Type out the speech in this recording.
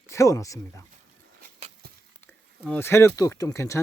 세워놨습니다. 세력도 좀 괜찮.